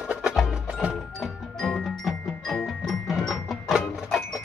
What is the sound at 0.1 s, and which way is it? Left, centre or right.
Music, centre.